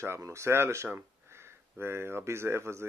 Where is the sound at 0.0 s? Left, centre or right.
Right.